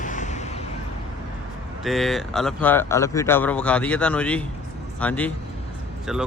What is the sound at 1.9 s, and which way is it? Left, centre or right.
Speech, centre.